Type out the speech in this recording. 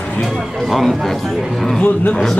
あ、もうもう。